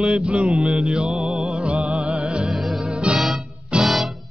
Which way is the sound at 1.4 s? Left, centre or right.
Right.